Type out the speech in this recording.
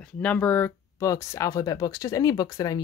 Number books, alphabet books, just any books that I'm